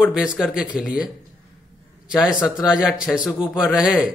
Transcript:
Base करके खेलिए, चाहे 17,600 के ऊपर रहे।